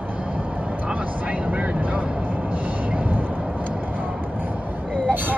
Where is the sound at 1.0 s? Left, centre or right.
Right.